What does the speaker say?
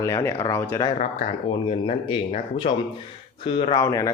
แล้วเนี่ยเราจะได้รับการโอนเงินนั่นเองนะคุณผู้ชม คือเราเนี่ยนะ